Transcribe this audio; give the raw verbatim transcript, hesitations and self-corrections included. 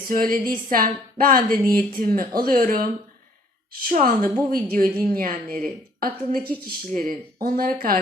Söylediysem ben de niyetimi alıyorum. Şu anda bu videoyu dinleyenlerin, aklındaki kişilerin onlara karşı